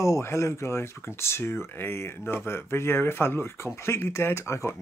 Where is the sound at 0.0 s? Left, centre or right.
Left.